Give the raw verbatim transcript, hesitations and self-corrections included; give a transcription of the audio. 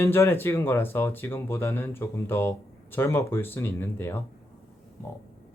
년 전에 찍은 거라서 지금보다는 조금 더 젊어 보일 수는 있는데요. 뭐.